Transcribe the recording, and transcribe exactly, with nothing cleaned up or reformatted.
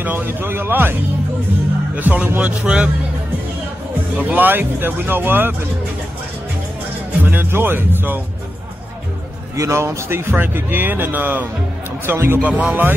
You know, enjoy your life. It's only one trip of life that we know of, and, and enjoy it. So, you know, I'm Steve Frank again, and um, I'm telling you about my life.